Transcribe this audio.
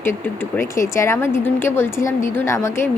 একটু একটু করে খেয়েছে। আর আমার দিদুনকে বলছিলাম, দিদুন আমাকে।